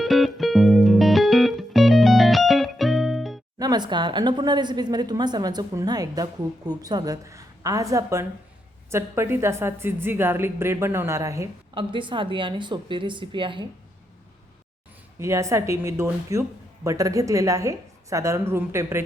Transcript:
नमस्कार, अन्नपूर्णा रेसिपीजमध्ये तुम्हा सर्वांचं पुन्हा एकदा खूप खूप स्वागत. आज आपण चटपटीत असा चिझी गार्लिक ब्रेड बनवणार आहे. अगदी साधी आणि सोपी रेसिपी आहे. यासाठी मी 2 क्यूब बटर घेतलेला आहे, साधारण रूम टेम्परेचर.